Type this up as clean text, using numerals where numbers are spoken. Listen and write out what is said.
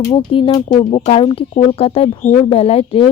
কি না করব, কারণ কি কলকাতায় ভোরবেলায়।